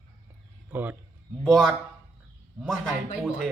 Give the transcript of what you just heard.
บอร์ด บอร์ดมาให้ปู่เท